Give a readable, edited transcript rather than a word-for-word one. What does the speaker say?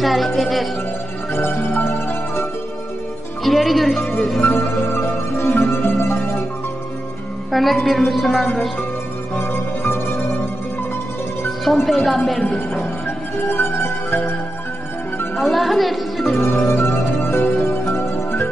Cesaretlidir. İleri görüşlüdür. Örnek bir Müslümandır. Son peygamberdir. Allah'ın elçisidir.